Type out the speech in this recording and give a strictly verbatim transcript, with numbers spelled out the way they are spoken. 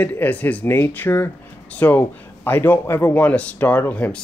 As his nature, so I don't ever want to startle him.